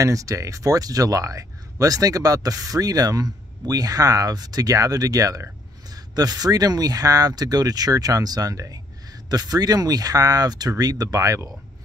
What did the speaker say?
Independence Day, 4th of July. Let's think about the freedom we have to gather together, the freedom we have to go to church on Sunday, the freedom we have to read the Bible.